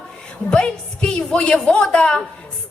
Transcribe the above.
Бельський воєвода.